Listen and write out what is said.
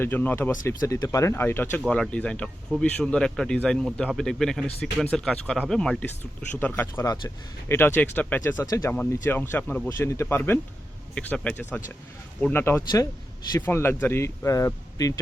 জন্য অথবা স্লিপসে দিতে পারেন। আর এটা হচ্ছে গলার ডিজাইনটা, খুবই সুন্দর একটা ডিজাইন মধ্যে হবে। দেখবেন এখানে সিকোয়েন্সের কাজ করা হবে, মাল্টি সুতার কাজ করা আছে। এটা হচ্ছে এক্সট্রা প্যাচেস আছে, জামার নিচে অংশে আপনারা বসিয়ে নিতে পারবেন, এক্সট্রা প্যাচেস আছে। ওড়নাটা হচ্ছে chiffon luxury print.